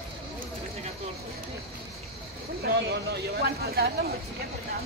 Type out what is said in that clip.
No, jo Quan portaves la motxilla portàvem.